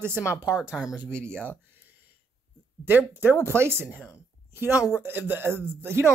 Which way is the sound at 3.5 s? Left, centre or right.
Right.